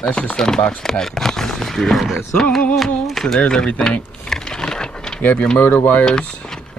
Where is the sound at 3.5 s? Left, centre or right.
Centre.